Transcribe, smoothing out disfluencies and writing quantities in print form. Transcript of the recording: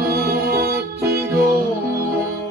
Tido.